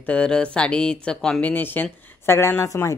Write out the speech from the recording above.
तर साडीचं कॉम्बिनेशन सगळ्यांनाच माहिती.